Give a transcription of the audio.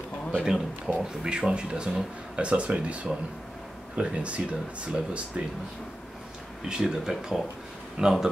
Biting on the paw, which one she doesn't know. I suspect this one, because you can see the saliva stain. Usually the back paw. Now the